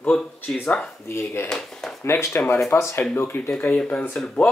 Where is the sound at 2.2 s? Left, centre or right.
Left.